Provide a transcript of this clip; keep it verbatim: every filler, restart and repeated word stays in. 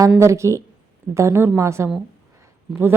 అందరికీ ధనుర్మాసము బుధ.